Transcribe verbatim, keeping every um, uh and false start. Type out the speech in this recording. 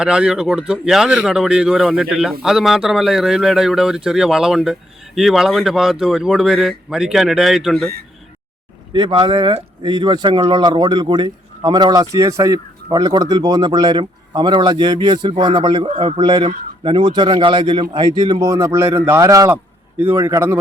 പരാതി കൊടുത്തു, യാതൊരു നടപടിയും ഇതുവരെ വന്നിട്ടില്ല. അത് മാത്രമല്ല, ഈ റെയിൽവേയുടെ ഇവിടെ ഒരു ചെറിയ വളവുണ്ട്. ഈ വളവിന്റെ ഭാഗത്ത് ഒരുപാട് പേര് മരിക്കാനിടയായിട്ടുണ്ട്. ഈ പാതയുടെ ഇരുവശങ്ങളിലുള്ള റോഡിൽ കൂടി അമരവിള C S I പള്ളിക്കൂടത്തിൽ പോകുന്ന പിള്ളേരും അമരവിള ജെ ബി എസിൽ പോകുന്ന പള്ളി പിള്ളേരും ധനുവച്ചപുരം കോളേജിലും ഐ ടിയിലും പോകുന്ന പിള്ളേരും ധാരാളം ഇതുവഴി കടന്നു.